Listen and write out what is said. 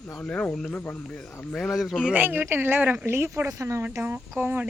நான் இல்லைன்னா ஒன்றுமே பண்ண முடியாது. மேனேஜர் சொல்கிறது. இதுதான் எங்கள் வீட்டு நிலவரம். லீவ் போட சொன்னால் மட்டும் கோவம்.